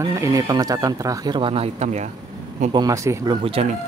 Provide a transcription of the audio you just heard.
Ini pengecatan terakhir warna hitam ya. Mumpung masih belum hujan nih.